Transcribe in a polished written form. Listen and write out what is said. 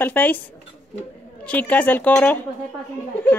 Al Face. Chicas del coro.